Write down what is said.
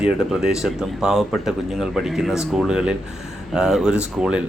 പ്രദേശത്തും പാവപ്പെട്ട കുഞ്ഞുങ്ങൾ പഠിക്കുന്ന സ്കൂളുകളിൽ ഒരു സ്കൂളിൽ.